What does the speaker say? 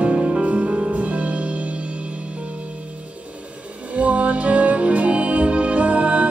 Wandering.